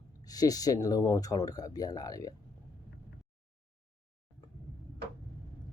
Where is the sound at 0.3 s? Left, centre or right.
Centre.